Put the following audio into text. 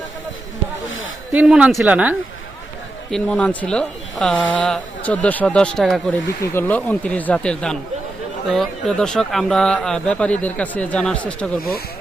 3 মণ আনছিল না? 3 মণ আনছিল। 1410 টাকা করে বিক্রি করলো 29 জাতের ধান। তো প্রিয় দর্শক, আমরা ব্যাপারীদের কাছে জানার চেষ্টা করব।